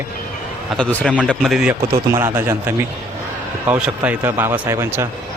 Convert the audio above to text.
आता दुसऱ्या मंडपमध्ये दाखवतो तुम्हाला आता जनता. मी पाहू शकता इथं बाबासाहेबांच्या.